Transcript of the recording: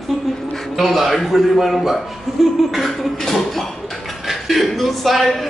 Não dá, eu engoli, mas não vai. Não sai.